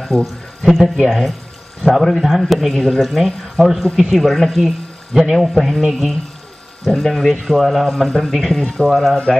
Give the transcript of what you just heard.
को सिद्ध किया है। साबर विधान करने की जरूरत नहीं और उसको किसी वर्ण की जनेऊ पहनने की, దందం వేసుకోవాలా, మంత్రం దీక్ష తీసుకోవాలా,